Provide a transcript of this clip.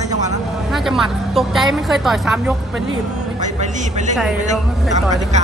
จังหวะนั้น น่าจะหมัดตกใจไม่เคยต่อย3 ยกเป็นรีบ ไปรีบไปเร่ง ใช่ ไปเร่ง เราไม่เคยต่อย ตามกติกา